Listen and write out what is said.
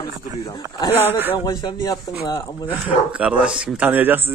Duruyor. Ali Ahmet en hoşlam yaptın la amına. Kardeş kim tanıyacak sizi?